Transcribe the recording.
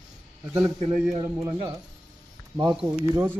పెద్దలకు తెలియజేయడం మూలంగా మాకు ఈరోజు.